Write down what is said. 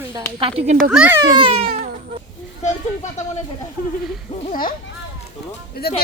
কাটি কিন্তু সেঞ্চুরি পাতা মনে করে। হ্যাঁ।